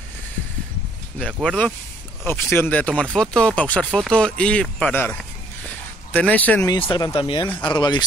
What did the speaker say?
¿De acuerdo? Opción de tomar foto, pausar foto y parar. Tenéis en mi Instagram también, @.